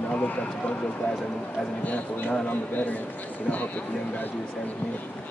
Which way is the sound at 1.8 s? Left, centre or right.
Left.